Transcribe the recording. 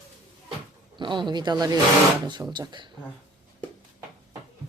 O vidaları yapıyorlar olacak. Heh.